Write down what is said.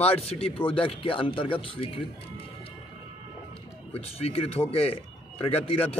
Smart city project के अंतर्गत स्वीकृत, कुछ स्वीकृत होके प्रगतिरत।